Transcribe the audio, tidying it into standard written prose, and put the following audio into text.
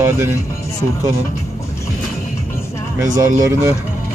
Şehzadenin, sultanın mezarlarını.